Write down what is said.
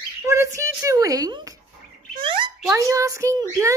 What is he doing? Why are you asking?